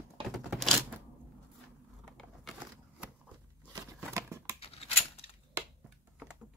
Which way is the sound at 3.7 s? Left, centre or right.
Centre.